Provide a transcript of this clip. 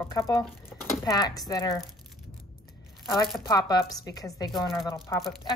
A couple packs that are, I like the pop-ups because they go in our little pop-up.